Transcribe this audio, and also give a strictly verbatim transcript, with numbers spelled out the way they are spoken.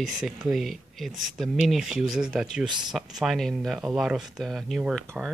Basically, it's the mini fuses that you find in the, a lot of the newer cars.